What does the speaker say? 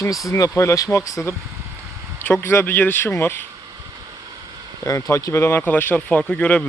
Şimdi sizinle paylaşmak istedim. Çok güzel bir gelişim var. Yani takip eden arkadaşlar farkı görebilir.